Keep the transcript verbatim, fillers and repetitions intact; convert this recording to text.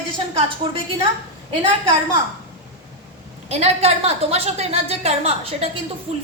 কাজ করবে কিনা। এনার কর্মা, এনার কর্মা, তোমার সাথে এনার যে কর্মা, সেটা কিন্তু ফুল।